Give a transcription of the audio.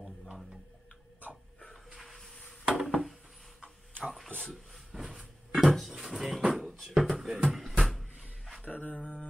ナンカップ。あ、ブス。电邮准备。哒哒。